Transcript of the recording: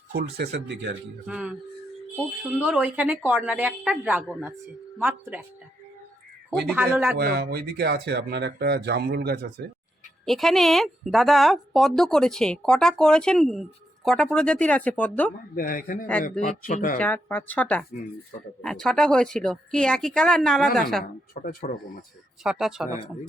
ফুল শেষের দিকে আর কি। খুব সুন্দর। ওইখানে কর্নারে একটা ড্রাগন আছে, মাত্র একটা। খুব ভালো লাগলো। ওইদিকে আছে আপনার একটা জামরুল গাছ আছে। এখানে দাদা পদ্ম করেছে, কটা করেছেন? কটা প্রজাতির আছে পদ্ম? এখানে 1 2 3 4 5 6টা। ছটা। হ্যাঁ, ছটা হয়েছিল। কি একই কালার না আলাদা সব? ছটা ছ রকম আছে। ছটা ছ রকম। এই।